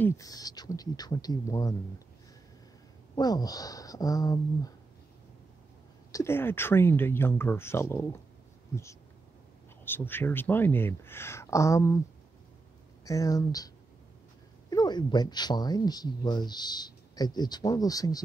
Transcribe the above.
2021. Well, today I trained a younger fellow who also shares my name. And, you know, it went fine. It's one of those things.